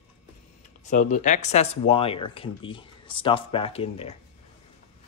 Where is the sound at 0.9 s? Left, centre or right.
Centre.